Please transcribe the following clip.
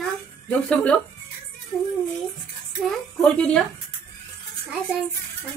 जोर से बोलो। खोल क्यों दिया? Hi friends.